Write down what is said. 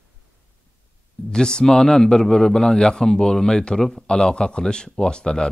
Jismonan bir-biri bilan yaqin bo'lmay turib aloqa qilish vositalari.